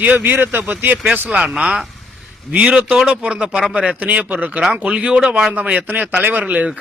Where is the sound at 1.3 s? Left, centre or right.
Right.